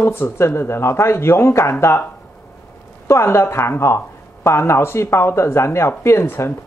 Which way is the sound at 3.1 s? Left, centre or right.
Left.